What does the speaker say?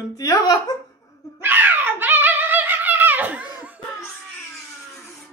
Java.